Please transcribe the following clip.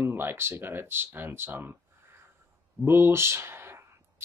Like cigarettes and some booze.